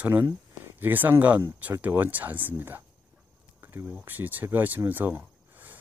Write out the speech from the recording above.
저는 이렇게 쌍관 절대 원치 않습니다. 그리고 혹시 재배하시면서